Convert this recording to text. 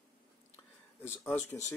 As you can see,